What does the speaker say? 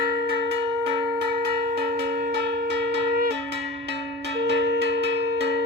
(no speech)